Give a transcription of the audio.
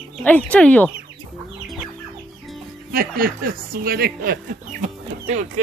哎，这儿有。说这个，这个。